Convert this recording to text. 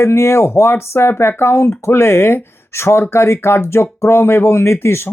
নিয়ে WhatsApp account খুলে সরকারি কার্যক্রম এবং নীতি।